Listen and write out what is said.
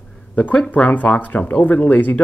The quick brown fox jumped over the lazy